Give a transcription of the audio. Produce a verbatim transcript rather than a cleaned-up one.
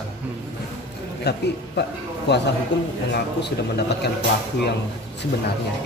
Hmm. Tapi Pak, kuasa hukum mengaku sudah mendapatkan pelaku yang sebenarnya.